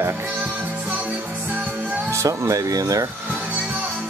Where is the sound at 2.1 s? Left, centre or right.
Right.